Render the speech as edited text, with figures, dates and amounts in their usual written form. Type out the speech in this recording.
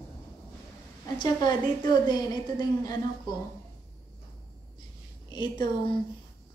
At saka dito din, ito din ano ko. Itong